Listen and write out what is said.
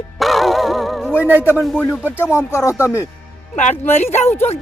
કોઈ નહીં તમને બોલ્યું, પણ ચમ આમ કરો તમે? માર મરી જાઉં ચોક.